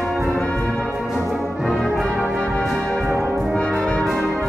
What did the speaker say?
(no speech)